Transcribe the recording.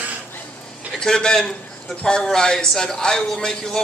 It could have been the part where I said, I will make you love.